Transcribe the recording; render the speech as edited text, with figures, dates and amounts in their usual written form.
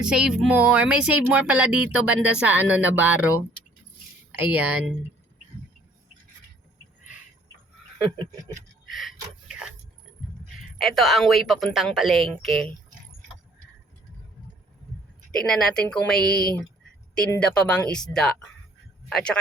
Save More. May Save More pala dito banda sa ano, Navarro. Ayan. Ito ang way papuntang palengke. Tingnan natin kung may tinda pa bang isda. At saka